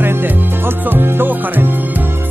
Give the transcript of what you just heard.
Alltså dåkaren.